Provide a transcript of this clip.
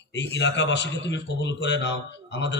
এই এলাকাবাসীকে তুমি কবুল করে নাও। আমাদের।